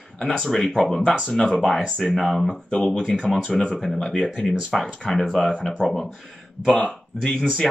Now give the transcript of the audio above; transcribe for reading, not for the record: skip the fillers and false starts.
And that's a really problem. That's another bias in that we can come on to another opinion, like the opinion is fact kind of problem. But you can see